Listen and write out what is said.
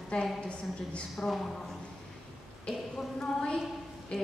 Attento, è sempre di sprono. E con noi.